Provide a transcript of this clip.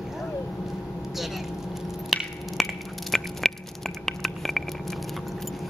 Get it.